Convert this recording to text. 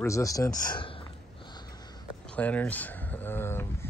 Resistance planters.